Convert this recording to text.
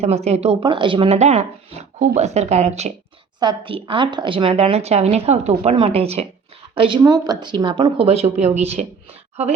સમસ્યા હોય તો પણ અજમાના દાણા ખૂબ અસરકારક છે. 7થી 8 અજમાના દાણા ચાવીને ખાવ તો પણ મટે છે. અજમો પથરીમાં પણ ખૂબ જ ઉપયોગી છે. હવે.